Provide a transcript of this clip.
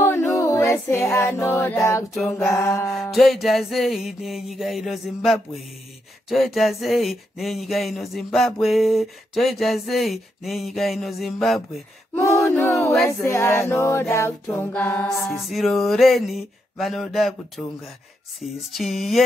Munhu wese anoda kutonga. Toita sei nenyika ino Zimbabwe? Toita sei nenyika ino Zimbabwe? Toita sei nenyika ino Zimbabwe? Munhu wese anoda kutonga. Sisi Loreni vanoda kutonga. Sisi Chiye.